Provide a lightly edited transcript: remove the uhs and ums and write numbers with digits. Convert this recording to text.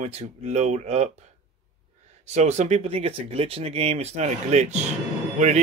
To load up. So some people think it's a glitch in the game. It's not a glitch. What it